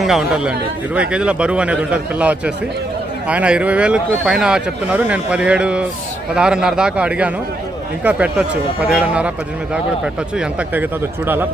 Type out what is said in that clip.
ఉంటుందిలేండి. 20 కేజీల బరువు అనేది ఉంటుంది పిల్ల వచ్చేసి. ఆయన 20,000కు పైన చెప్తున్నారు. నేను 17, 16.5 దాకా అడిగాను. ఇంకా పెట్టొచ్చు, 17.5, 18 దాకా కూడా పెట్టొచ్చు. ఎంత తెగుతుందో చూడాలా.